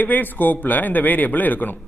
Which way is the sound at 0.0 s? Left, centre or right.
Left.